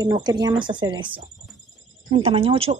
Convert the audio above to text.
No queríamos hacer eso. En tamaño 8.